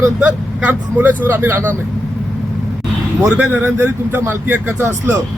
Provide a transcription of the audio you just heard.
नंतर काम थांबवल्याशिवाय आम्ही राहणार नाही. मोरबे धरण जरी तुमच्या मालकी हक्काचं असलं.